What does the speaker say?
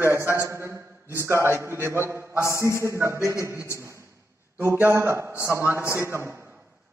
ऐसा स्टूडेंट जिसका IQ level 80 से 90 के बीच में है तो क्या होगा? सामान्य से कम होगा।